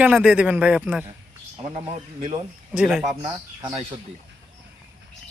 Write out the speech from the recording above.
ঠিকানা দিয়ে দেবেন ভাই আপনার। আমার নাম মোহাম্মদ মিলন। জি ভাই। পাবনা, থানা ঈশ্বরদী।